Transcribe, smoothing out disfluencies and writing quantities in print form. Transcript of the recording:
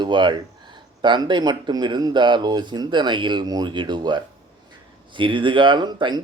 தந்தை மட்டும் இருந்தாலோ சிந்தனையில் மூழ்கிடுவார். சிறிது காலம் தங்கி.